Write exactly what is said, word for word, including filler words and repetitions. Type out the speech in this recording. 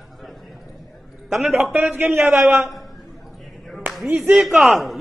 તમને ડોક્ટર જ કેમ યાદ આવ્યા? ફિઝિકલ.